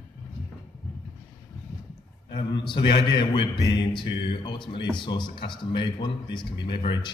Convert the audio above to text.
So the idea would be to ultimately source a custom-made one. These can be made very cheaply.